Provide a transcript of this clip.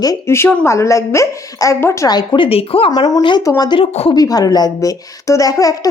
ভীষণ ভালো লাগবে, একবার ট্রাই করে দেখো, আমার মনে হয় তোমাদেরও খুবই ভালো লাগবে। তো দেখো একটা।